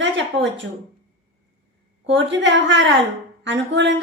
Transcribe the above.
చెప్పవచ్చు. కోర్టు వ్యవహారాలు అనుకూలంగా.